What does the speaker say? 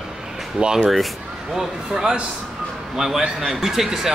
Long roof. Well, for us, my wife and I, we take this out.